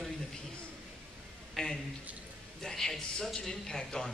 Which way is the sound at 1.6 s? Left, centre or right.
Centre.